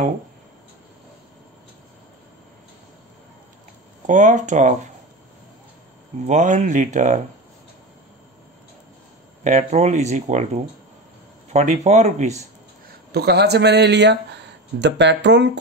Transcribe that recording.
Cost of 1 litre petrol is equal to 44 rupees. तो कहाँ से मैंने लिया? The petrol.